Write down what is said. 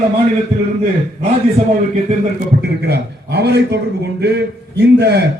மாநிலத்திலிருந்து ராஜ்யசபாவிற்கு தேர்ந்தெடுக்கப்பட்டிருக்கிறார். அவரை தொடர்பு கொண்டு இந்த